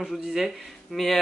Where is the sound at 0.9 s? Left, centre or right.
Centre.